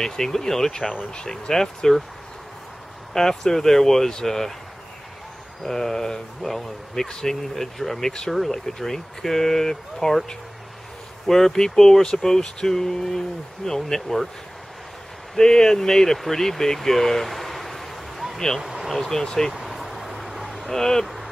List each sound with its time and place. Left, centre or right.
0.0 s speech: centre
3.1 s speech: centre
5.6 s speech: centre
7.1 s speech: centre
7.5 s speech: centre
11.2 s speech: centre
15.3 s speech: centre
18.6 s vehicle: centre
18.9 s speech: centre
19.5 s vehicle: centre
20.7 s speech: centre
21.0 s a sound: centre